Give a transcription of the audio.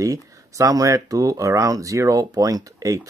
Somewhere to around 0.8.